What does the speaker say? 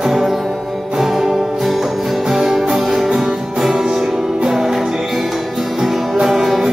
ฉันอยากจะอยู่